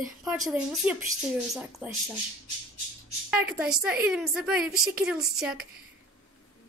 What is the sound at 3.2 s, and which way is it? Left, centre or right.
A woman's voice, centre.